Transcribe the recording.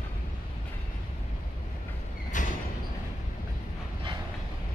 (no speech)